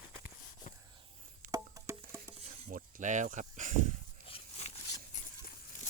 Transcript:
หมดแล้วครับ